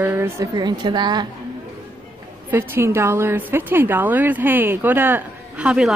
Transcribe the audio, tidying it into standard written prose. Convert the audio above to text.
If you're into that. $15. $15? Hey, go to Hobby